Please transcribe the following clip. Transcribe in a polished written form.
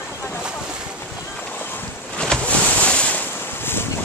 (no speech)